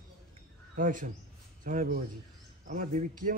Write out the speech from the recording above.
Action. জামাই বাবাজি, আমার বেবি কি।